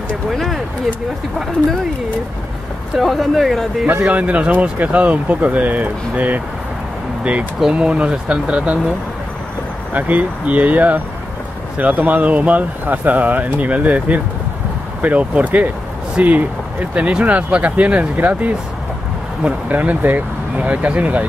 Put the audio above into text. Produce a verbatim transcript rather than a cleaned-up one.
Buena y encima estoy pagando y trabajando de gratis. Básicamente nos hemos quejado un poco de, de, de cómo nos están tratando aquí y ella se lo ha tomado mal hasta el nivel de decir: "Pero ¿por qué? Si tenéis unas vacaciones gratis". Bueno, realmente casi nos ha